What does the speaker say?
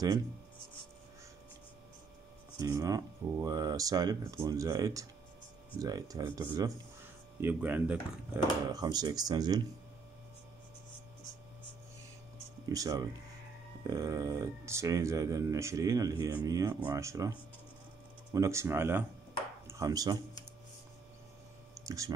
أيوة، وسالب هتكون زائد زائد، هذا تحذف، يبقى عندك 5 x تنزل يساوي 90 زائد 20 اللي هي 110، ونقسم على 5، نقسم.